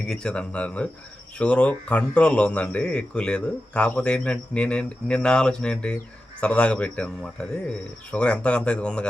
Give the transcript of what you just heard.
తగ్గించింది అంటున్నారు. షుగరు కంట్రోల్లో ఉందండి, ఎక్కువ లేదు. కాకపోతే ఏంటంటే నేను నా ఆలోచన ఏంటి, సరదాగా పెట్టాను అనమాట. అది షుగర్ ఎంతకంత ఇది ఉంది.